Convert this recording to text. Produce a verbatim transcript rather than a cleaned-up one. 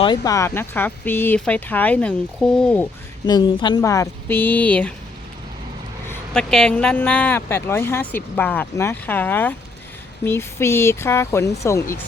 ร้อยบาทนะคะ ฟรีไฟท้าย หนึ่ง คู่ หนึ่งพัน บาทฟรี ตะแกรงด้านหน้า แปดร้อยห้าสิบ บาทนะคะ มีฟรีค่าขนส่งอีก